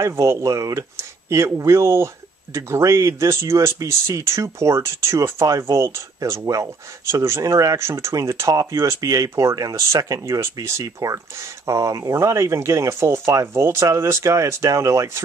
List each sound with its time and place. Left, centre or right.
0.0 s speech: right
7.4 s speech: right
7.7 s speech: right
10.4 s speech: right